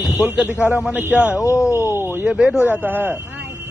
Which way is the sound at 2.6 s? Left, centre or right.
Right.